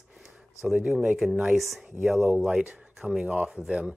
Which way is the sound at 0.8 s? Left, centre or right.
Right.